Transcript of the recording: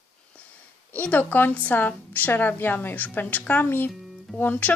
I do końca przerabiamy już pęczkami. Łączymy.